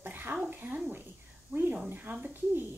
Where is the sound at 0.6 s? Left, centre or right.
Right.